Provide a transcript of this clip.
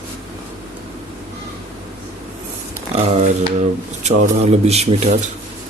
আর চওড়া হলো 20 মিটার।